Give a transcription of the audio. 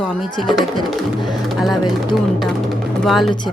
స్వామీజీల దగ్గరికి అలా వెళ్తూ ఉంటాం. వాళ్ళు.